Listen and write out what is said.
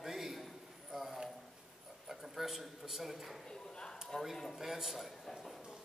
Be a compressor facility or even a pad site.